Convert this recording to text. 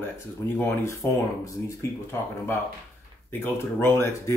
Rolexes. When you go on these forums and these people talking about they go to the Rolex